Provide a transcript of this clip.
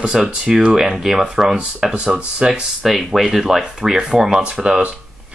Episode 2 and Game of Thrones Episode 6. They waited like 3 or 4 months for those.